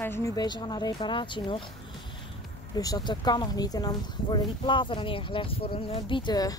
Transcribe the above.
Zijn ze nu bezig aan een reparatie nog. Dus dat kan nog niet. En dan worden die platen dan neergelegd voor een bieten.